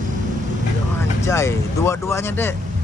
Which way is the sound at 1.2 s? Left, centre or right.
Centre.